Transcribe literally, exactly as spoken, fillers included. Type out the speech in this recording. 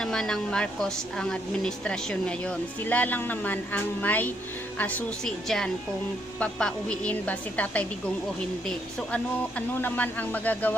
Naman ng Marcos ang administrasyon ngayon. Sila lang naman ang may asusi dyan kung papauwiin ba si Tatay Digong o hindi. So ano ano naman ang magagawa?